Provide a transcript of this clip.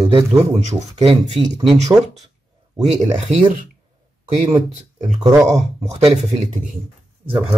الديودات دول ونشوف كان في اتنين شورت، والأخير قيمة القراءة مختلفة في الاتجاهين. زي ما.